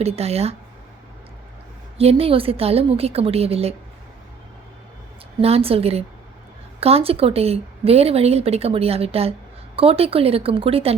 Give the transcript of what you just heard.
பிடித்தாயா? என்ன யோசித்தாலும் ஊகிக்க முடியவில்லை. நான் சொல்கிறேன். காஞ்சி கோட்டையை வேறு வழியில் பிடிக்க முடியாவிட்டால் கோட்டைக்குள் இருக்கும் குடி.